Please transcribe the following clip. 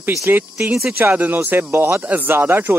पिछले 3 से 4 दिनों से बहुत ज्यादा ट्रोल।